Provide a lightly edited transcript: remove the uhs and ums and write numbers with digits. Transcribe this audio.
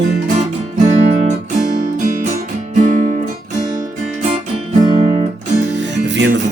Він в